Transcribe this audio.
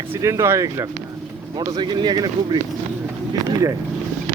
অ্যাক্সিডেন্টও হয় এগুলা, মোটরসাইকেল নিয়ে গেলে খুব রিস্ক, পিছলি যায়।